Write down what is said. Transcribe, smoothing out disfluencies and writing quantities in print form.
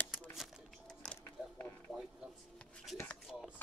Straight pitches at one point, comes this close.